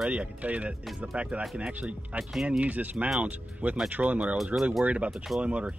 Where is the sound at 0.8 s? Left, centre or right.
Centre.